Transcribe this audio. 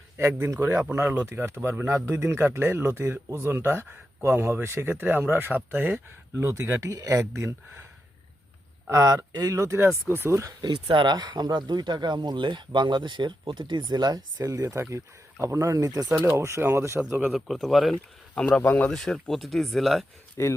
একদিন করে আপনারা লতি কাটতে পারবেন। আর 2 দিন কাটলে লতির ওজনটা কম হবে, সেক্ষেত্রে আমরা সপ্তাহে লতি কাটি একদিন। আর এই লতিরাজ কচুর এই চারা আমরা 2 টাকা মূল্যে বাংলাদেশের প্রতিটি জেলায় সেল দিয়ে থাকি। আপনারা নিতে চাইলে অবশ্যই আমাদের সাথে যোগাযোগ করতে পারেন। আমরা বাংলাদেশের প্রতিটি জেলায় এই